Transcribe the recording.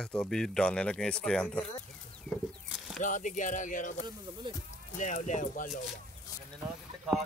तो अभी डालने लगे इसके अंदर। रात 11 11 ले आओ, ले आओ, बाल।